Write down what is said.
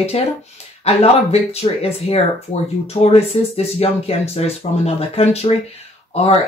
A lot of victory is here for you Tauruses. This young Cancer is from another country, or